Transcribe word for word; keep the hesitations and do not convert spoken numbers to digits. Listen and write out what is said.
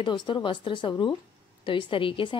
दोस्तों वस्त्र स्वरूप। तो इस तरीके से।